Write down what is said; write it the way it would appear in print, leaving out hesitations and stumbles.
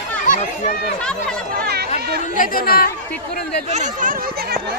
আর ধরুন যাইতো না, ঠিক করুন যাইতো না।